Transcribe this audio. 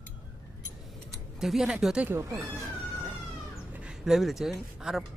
Dewi enek dote ge opo? Lah lho jane arep.